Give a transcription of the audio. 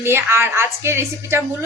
নিয়ে। আর আজকের রেসিপিটা মূলত